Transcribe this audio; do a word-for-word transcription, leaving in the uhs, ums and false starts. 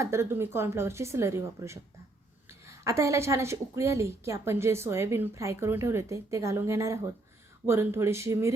मात्र तुम्ही कॉर्नफ्लॉवरची स्लरी वापरू शकता. आता ह्याला छान अशी उकळी आली की आपण जे सोयाबीन फ्राय करून ठेवले होते ते घालून घेणार आहोत. वरून थोडीशी मिरची.